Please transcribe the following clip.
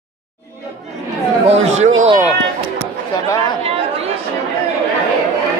Bonjour. Ça va?